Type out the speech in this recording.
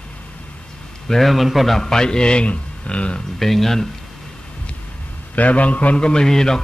แล้วมันก็ดับไปเอง เป็นงั้น แต่บางคนก็ไม่มีดอก